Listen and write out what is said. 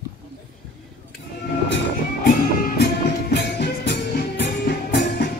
(no speech)